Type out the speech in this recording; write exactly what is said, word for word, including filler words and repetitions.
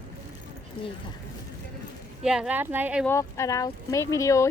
นี่ค่ะ Yeah, last night I walk around, make video.